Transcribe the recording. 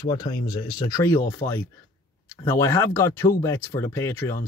What time is it? It's the 3:05. Now, I have got two bets for the Patreon.